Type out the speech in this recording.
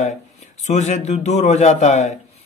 है, सूर्य से दूर हो जाता है।